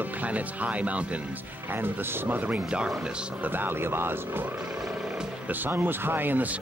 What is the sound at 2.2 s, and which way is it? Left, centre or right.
A man's voice, right.